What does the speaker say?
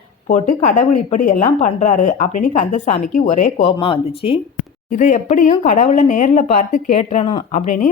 போட்டு கடவுள் இப்படி எல்லாம் பண்ணுறாரு அப்படின்னு கந்தசாமிக்கு ஒரே கோபமாக வந்துச்சு. இதை எப்படியும் கடவுளை நேரில் பார்த்து கேட்டுறணும் அப்படின்னு.